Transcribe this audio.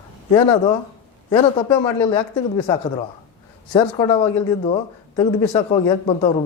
ಏನದು? ಏನೋ ತಪ್ಪೇ ಮಾಡಲಿಲ್ಲ, ಯಾಕೆ ತೆಗೆದು ಬಿಸಾಕಿದ್ರು? ಸೇರಿಸ್ಕೊಂಡವಾಗಿಲ್ದಿದ್ದು ತೆಗೆದು ಬಿಸಾಕೋಗಿ ಯಾಕೆ ಬಂತವ್ರು?